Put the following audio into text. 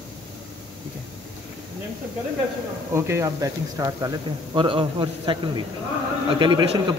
ठीक है, ओके, आप बैचिंग स्टार्ट कर लेते हैं। और सेकेंडली कैलिब्रेशन।